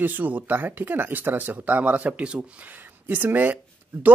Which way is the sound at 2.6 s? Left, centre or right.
Right.